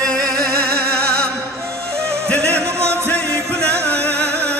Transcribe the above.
Dilim otey kule.